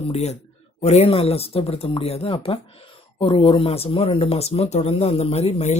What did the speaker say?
முடியாது, ஒரே நாளில் சுத்தப்படுத்த முடியாது. அப்போ ஒரு மாதமோ 2 மாதமோ தொடர்ந்து அந்த மாதிரி.